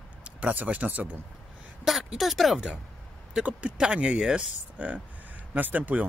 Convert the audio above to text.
Pracować nad sobą. Tak, i to jest prawda. Tylko pytanie jest następujące.